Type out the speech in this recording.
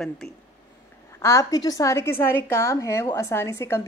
बनती। आपके जो सारे के सारे काम हैं वो आसानी से।